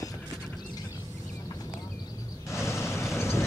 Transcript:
(no speech)